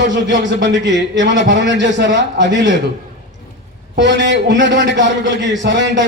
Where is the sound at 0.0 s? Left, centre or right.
Right.